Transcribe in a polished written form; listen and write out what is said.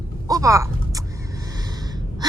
Опа!